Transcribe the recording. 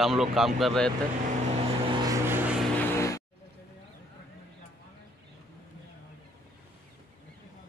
हम लोग काम कर रहे थे।